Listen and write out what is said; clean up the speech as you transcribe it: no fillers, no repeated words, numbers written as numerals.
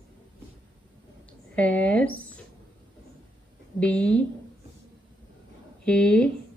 S D A.